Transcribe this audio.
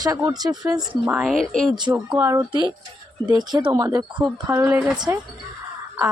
আশা করছি ফ্রেন্ডস, মায়ের এই যজ্ঞ আরতি দেখে তোমাদের খুব ভালো লেগেছে।